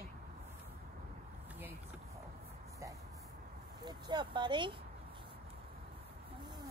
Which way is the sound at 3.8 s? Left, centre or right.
Centre.